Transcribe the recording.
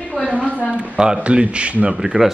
Прикольно, молодца. Отлично, прекрасно.